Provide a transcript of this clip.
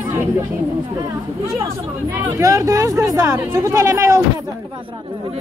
Gördünüz qızlar, sübut eləmək olmayacaq kvadratı.